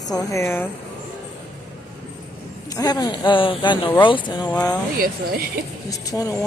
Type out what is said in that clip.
Also have, I haven't gotten a roast in a while. Yes, it's 21.